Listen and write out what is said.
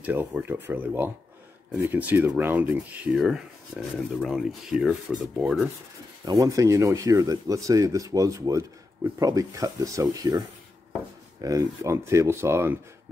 Detail worked out fairly well. And you can see the rounding here and the rounding here for the border. Now, one thing you know here that, let's say this was wood, we'd probably cut this out here and on the table saw and